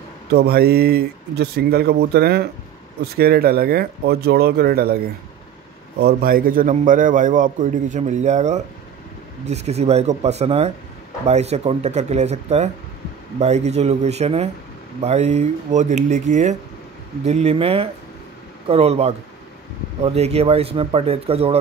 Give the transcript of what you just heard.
तो भाई जो सिंगल कबूतर हैं उसके रेट अलग हैं और जोड़ों के रेट अलग हैं। और भाई का जो नंबर है भाई वो आपको वीडियो के नीचे मिल जाएगा। जिस किसी भाई को पसंद आए भाई से कांटेक्ट करके ले सकता है। भाई की जो लोकेशन है भाई वो दिल्ली की है, दिल्ली में करोल बाग। और देखिए भाई इसमें पटेत का जोड़ा।